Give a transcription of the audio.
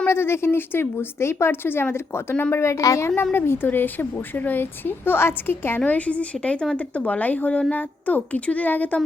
তোমরা তো দেখে নিশ্চয়ই বুঝতেই পারছো যে আমাদের কত নম্বর ব্যাটালিয়ন। এখন আমরা ভিতরে এসে বসে রয়েছি। তো আজকে কেন এসেছি সেটাই তোমাদের তো বলাই হলো না। তো কিছুদিন আগে তো।